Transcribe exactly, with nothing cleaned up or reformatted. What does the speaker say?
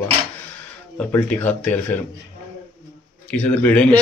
और पलटी खाते हैं फिर किसी से भिड़े नहीं।